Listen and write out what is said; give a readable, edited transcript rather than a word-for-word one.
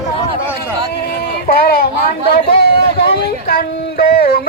பரமாண்ட போகம் கண்டோம்.